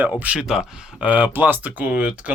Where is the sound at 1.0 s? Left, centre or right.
Right.